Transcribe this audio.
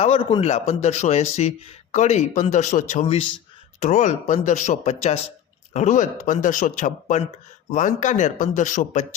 Savarkundla 1580, Kadi 1526, Dhrol 1550, Halvad 1556, Wankaner 1550.